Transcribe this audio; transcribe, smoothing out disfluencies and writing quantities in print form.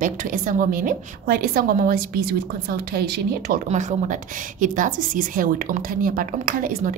Back to Esangomeni. While Isangoma was busy with consultation, he told uMahlomu that he does see her with Mthaniya, but Umqhele is not.